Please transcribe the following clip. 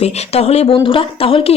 তাহলে বন্ধুরা, তাহলে কি?